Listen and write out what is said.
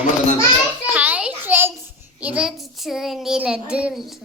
Hi friends, ఈరోజు చూడండి లడ్డూలు.